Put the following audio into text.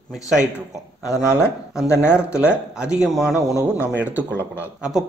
Mix ஆகிட்டு இருக்கும். அதனால் அந்த நேரத்தில் அதிகமான உணவு நம்ம எடுத்துக்கொள்ளக்கூடாது. அப்போ.